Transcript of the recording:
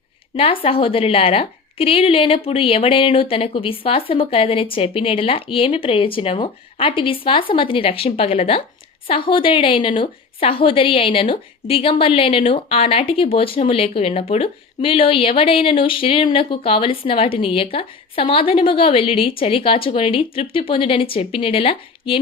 నా సహోదరులారా, క్రియలు లేనప్పుడు ఎవడైనను తనకు విశ్వాసము కలదని చెప్పినెడల ఏమి ప్రయోజనము? అటు విశ్వాసం అతని రక్షింపగలదా? సహోదరుడైనను సహోదరి అయినను దిగంబరులైనను ఆనాటికి భోజనము లేక ఉన్నప్పుడు మీలో ఎవడైనను శరీరమునకు కావలసిన వాటిని ఇయ్యక సమాధానముగా వెళ్ళిడి, చలి కాచుకొనిడి, తృప్తి పొందుడని చెప్పినెడల.